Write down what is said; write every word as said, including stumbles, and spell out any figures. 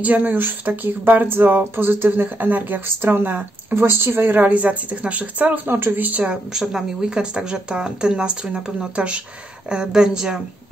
Idziemy już w takich bardzo pozytywnych energiach w stronę właściwej realizacji tych naszych celów. No oczywiście przed nami weekend, także ta, ten nastrój na pewno też będzie.